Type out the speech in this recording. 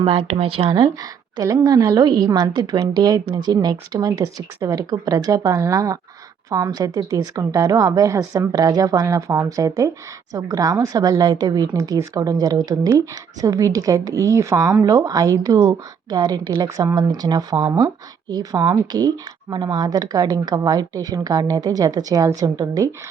Back to my channel. తెలంగాణలో ఈ month 28 నుంచి next month 6 వరకు ప్రజాపాలన ఫామ్స్ అయితే తీసుకుంటారు. అభయహస్తం ప్రజాపాలన ఫామ్స్ అయితే సో గ్రామ సభల్లో అయితే వీటిని తీసుకోవడం జరుగుతుంది. సో వీటికైతే ఈ ఫామ్లో 5 గ్యారెంటీలకు సంబంధించిన ఫామ్. ఈ ఫామ్కి మనం ఆధార్ కార్డ్ ఇంకా వైట్ రేషన్ కార్డుని అయితే జత చేయాల్సి ఉంటుంది.